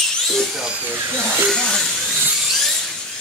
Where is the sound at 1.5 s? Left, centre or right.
Centre.